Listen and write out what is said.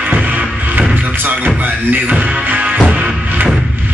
I'm talking about, nigga.